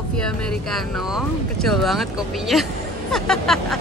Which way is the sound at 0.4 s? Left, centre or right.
Centre.